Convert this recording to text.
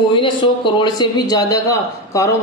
Movie ने 100 करोड़ से भी ज्यादा का कारोबार।